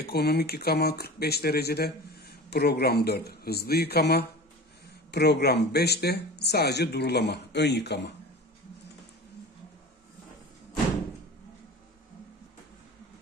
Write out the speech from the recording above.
Ekonomik yıkama 45 derecede. Program 4 hızlı yıkama. Program 5'te sadece durulama, ön yıkama.